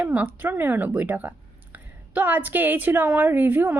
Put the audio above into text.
মাত্র 99 টাকা। তো আজকে এই ছিল আমার রিভিউ।